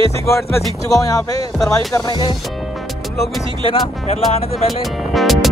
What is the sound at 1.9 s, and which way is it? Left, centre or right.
Speech, centre.